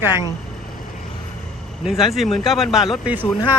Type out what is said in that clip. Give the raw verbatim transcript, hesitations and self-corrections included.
กร่ง หนึ่งแสนสี่หมื่นเก้าพัน บาท รถปี ศูนย์ห้า